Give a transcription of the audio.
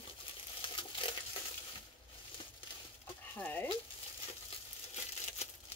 Okay.